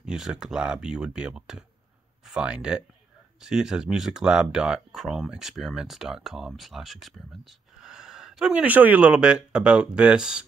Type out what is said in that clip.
Music Lab, you would be able to find it. See, it says musiclab.chromeexperiments.com/experiments. So I'm going to show you a little bit about this.